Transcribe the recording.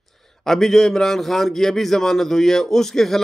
अभी जो इमरान खान की अभी ज़मानत हुई है उसके खिलाफ।